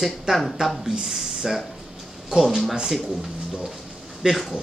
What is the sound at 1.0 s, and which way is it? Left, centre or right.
Speech, centre.